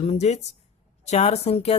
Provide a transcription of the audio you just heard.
म्हणजेच चार संख्या.